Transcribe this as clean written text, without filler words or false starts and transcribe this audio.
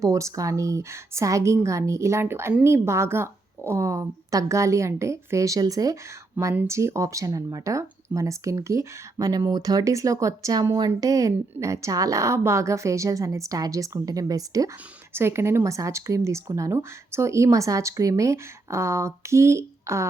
Pores కానీ, sagging కానీ ఇలాంటివన్నీ బాగా తగ్గాలి అంటే ఫేషియల్సే మంచి ఆప్షన్ అనమాట మన స్కిన్కి. మనము 30స్లోకి వచ్చాము అంటే చాలా బాగా ఫేషియల్స్ అనేది స్టార్ట్ చేసుకుంటేనే బెస్ట్. సో, ఇక్కడ నేను మసాజ్ క్రీమ్ తీసుకున్నాను. సో, ఈ మసాజ్ క్రీమే కీ.